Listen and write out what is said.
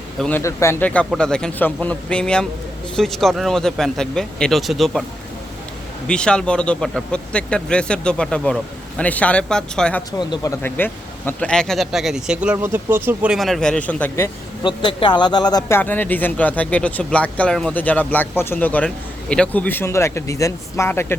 এবং এটার প্যান্টের কাপড়টা দেখেন, সম্পূর্ণ প্রিমিয়াম সুইচ কটনের মধ্যে প্যান্ট থাকবে। এটা হচ্ছে দোপাট্টা, বিশাল বড় দোপাট্টা, প্রত্যেকটা ড্রেসের দোপাট্টা বড়, মানে 5.5 6 হাত সমান দোপাট্টা থাকবে। মাত্র 1000 টাকা দিচ্ছে। এগুলোর মধ্যে প্রচুর পরিমাণের ভ্যারিয়েশন থাকবে, প্রত্যেকটা আলাদা আলাদা প্যাটার্নে ডিজাইন করা থাকবে। এটা হচ্ছে ব্ল্যাক কালারের মধ্যে, যারা ব্ল্যাক পছন্দ করেন এটা খুবই সুন্দর একটা ডিজাইন, স্মার্ট একটা।